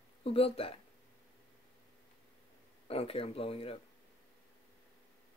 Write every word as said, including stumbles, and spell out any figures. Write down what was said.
Who built that? I don't care, I'm blowing it up.